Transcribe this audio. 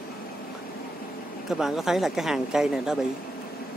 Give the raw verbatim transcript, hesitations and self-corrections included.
Các bạn có thấy là cái hàng cây này đã bị.